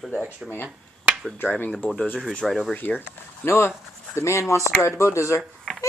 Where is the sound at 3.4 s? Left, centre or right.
Left.